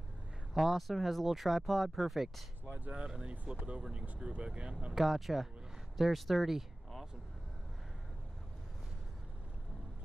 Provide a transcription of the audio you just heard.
Awesome, has a little tripod, perfect. Slides out and then you flip it over and you can screw it back in. Gotcha. There's 30. Awesome.